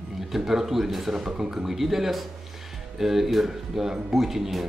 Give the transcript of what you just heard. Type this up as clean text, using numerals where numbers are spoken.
Temperatūrinės yra pakankamai didelės ir buitinė.